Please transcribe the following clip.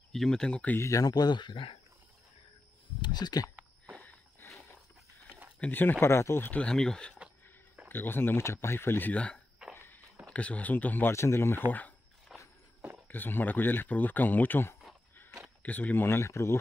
Y yo me tengo que ir, ya no puedo esperar. Así es que bendiciones para todos ustedes, amigos. Que gocen de mucha paz y felicidad. Que sus asuntos marchen de lo mejor. Que sus maracuyales produzcan mucho. Que sus limonales produzcan.